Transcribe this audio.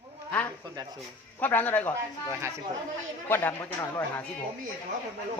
ฮะ ความดันสูง ความดันเท่าไหร่ก่อน 156 ความดันบ่จะหน่อย 156